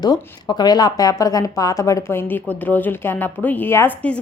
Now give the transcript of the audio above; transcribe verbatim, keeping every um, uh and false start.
ఒకవేళ ఆ పేపర్ కానీ పాతబడిపోయింది కొద్ది రోజులకి అన్నప్పుడు యాజ్.